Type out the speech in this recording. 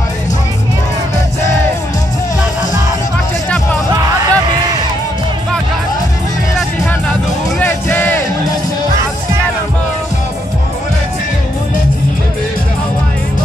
পাশে চাপা মাধবী বাগান দুলেছে। আজ কেন।